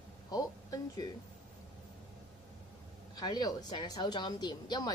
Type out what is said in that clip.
好，跟住喺呢度成隻手掌咁掂，因為。